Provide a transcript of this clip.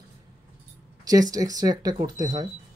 Chest X-ray একটা করতে হয়।